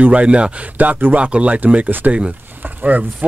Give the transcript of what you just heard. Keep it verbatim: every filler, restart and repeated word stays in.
Right now, Doctor Rock would like to make a statement. All right, before.